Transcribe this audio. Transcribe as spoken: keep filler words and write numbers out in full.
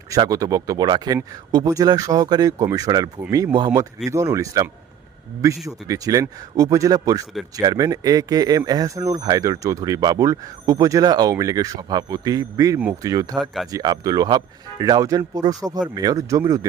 স্বাগত বক্তব্য রাখেন উপজেলা সহকারী কমিশনার ভূমি মোহাম্মদ রিদওয়ানুল ইসলাম। বিশেষ অতিথি ছিলেন উপজেলা পরিষদের chairman A K M Ehsanul Haider Chowdhury Babul, উপজেলা আওয়ামী লীগের সভাপতি বীর মুক্তিযোদ্ধা কাজী আব্দুল ওহাব, রাউজান পৌরসভার মেয়র জমির উদ্দিন।